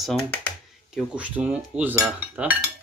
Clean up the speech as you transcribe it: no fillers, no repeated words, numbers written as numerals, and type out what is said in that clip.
Que eu costumo usar, tá?